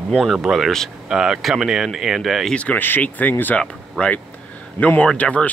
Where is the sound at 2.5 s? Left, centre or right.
Left.